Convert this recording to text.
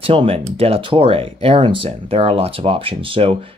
Tillman, De La Torre, Aaronson. There are lots of options. So